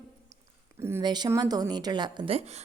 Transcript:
വിഷമം തോന്നിയിട്ടുള്ളത്.